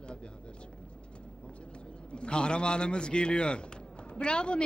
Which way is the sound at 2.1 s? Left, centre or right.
Left.